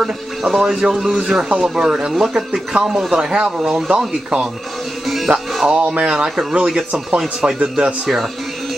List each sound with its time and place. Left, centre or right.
0.0 s speech: centre
5.0 s music: centre
5.6 s speech: right